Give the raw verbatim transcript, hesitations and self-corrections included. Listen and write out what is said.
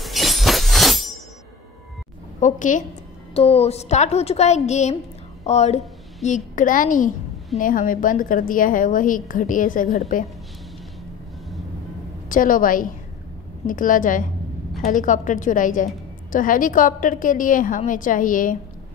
Okay, तो start हो चुका है गेम और ये ग्रैनी ने हमें बंद कर दिया है वही घटिया से घर पे। चलो भाई निकला जाए, हेलीकॉप्टर चुराई जाए। तो हेलीकॉप्टर के लिए हमें चाहिए।